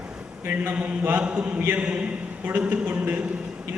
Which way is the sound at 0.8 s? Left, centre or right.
Right.